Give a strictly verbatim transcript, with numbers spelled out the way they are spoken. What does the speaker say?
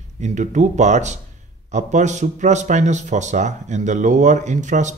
Into two parts, upper supraspinous fossa and the lower infraspinous.